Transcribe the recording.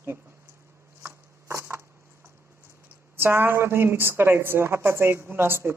चांगलं दही मिक्स करायचं. हाताचा एक गुण असते.